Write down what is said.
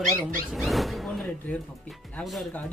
ரொம்ப cheap. Golden retriever puppy லேப்ரடாருக்கு.